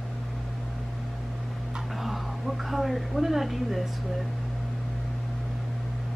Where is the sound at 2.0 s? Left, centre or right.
Centre.